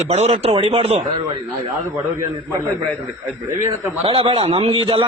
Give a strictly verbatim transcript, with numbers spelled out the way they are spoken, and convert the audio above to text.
ಬಡವ್ರ ಹತ್ರ ಹೊಡಿಬಾರ್ದು. ಸರ್, ನಾವು ಯಾವ್ದು ಬಡವ್ರಿಗೆ ಏನು ಇದು ಮಾಡಿಲ್ಲ. ರವಿ ಹತ್ರ. ಬೇಡ ಬೇಡ, ನಮ್ಗೆ ಇದೆಲ್ಲ.